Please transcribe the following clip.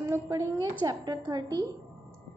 हम लोग पढ़ेंगे चैप्टर 30।